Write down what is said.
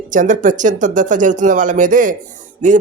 చంద్ర ప్రత్యంతర్దశ జరుగుతున్న వాళ్ళ మీదే దీని.